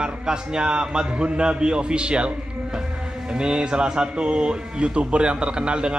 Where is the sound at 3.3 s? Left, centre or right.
Right.